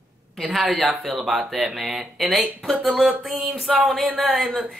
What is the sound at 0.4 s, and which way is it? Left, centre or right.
Speech, centre.